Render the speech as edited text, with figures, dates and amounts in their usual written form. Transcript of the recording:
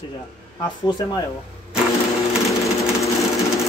Seja, a força é maior.